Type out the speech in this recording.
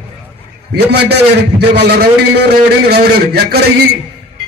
ఏమంటే వాళ్ళ రౌడీలు రౌడీలు రౌడీలు ఎక్కడ ఈ.